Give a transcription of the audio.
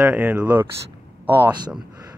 And it looks awesome.